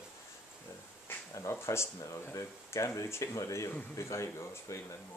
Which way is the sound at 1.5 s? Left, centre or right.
Left.